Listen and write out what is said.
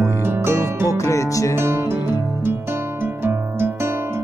Moju krv pokreće.